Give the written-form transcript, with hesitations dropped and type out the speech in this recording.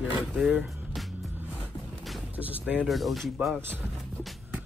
Here, right there. Just a standard OG box.